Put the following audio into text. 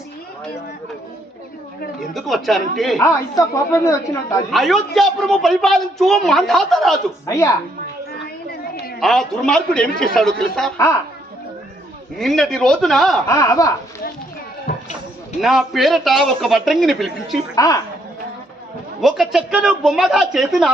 ఎందుకు వచ్చానంటే ఇంత కోపం మీద వచ్చిన తల్లి. అయోధ్యాపురము పరిపాలించు మాంధాతరాజు. అయ్యా. ఆ దుర్మార్గుడు ఏమి చేశాడో తెలుసా? నిన్నటి రోజున అవా. నా పేరట ఒక వడ్రంగిని పిలిపించి ఒక చెక్కను బొమ్మగా చేసిన.